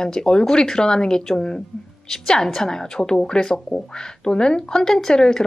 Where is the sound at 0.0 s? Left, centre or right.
Left.